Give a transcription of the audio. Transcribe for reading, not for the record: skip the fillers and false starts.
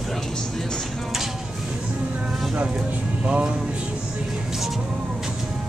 We're gonna get some buns.